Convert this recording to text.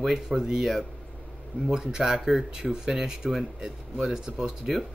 Wait for the motion tracker to finish doing what it's supposed to do.